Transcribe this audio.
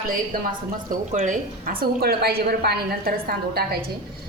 आपलं एकदम असं मस्त उकळलंय. असं उकळलं पाहिजे बरं पाणी, नंतरच तांदूळ टाकायचे.